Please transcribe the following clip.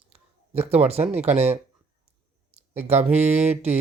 দেখতে পাচ্ছেন এখানে এই গাভীটি।